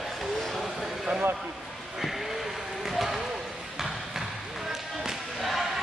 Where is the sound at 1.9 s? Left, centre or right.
Centre.